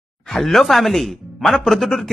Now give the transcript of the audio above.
Hello family, మన ప్రొద్దుటూరు.